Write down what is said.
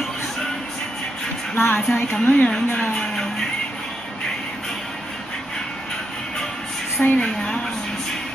嗱，就係咁樣樣噶啦，犀利啊！